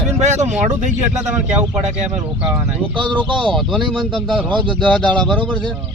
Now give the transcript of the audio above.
અશ્વિનભાઈ, આ તો મોડું થઈ ગયું એટલે તમને કહેવું પડે કે અમે રોકાવાના. રોકાવ તો રોકાવો, વાંધો નહીં મને. તમ તાર રોજ 10 દાડા, બરોબર છે.